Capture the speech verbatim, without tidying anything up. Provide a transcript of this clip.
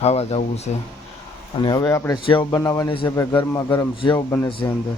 ખાવા જવું છે. અને હવે આપણે સેવ બનાવવાની છે ભાઈ, ગરમા ગરમ સેવ બને છે અંદર.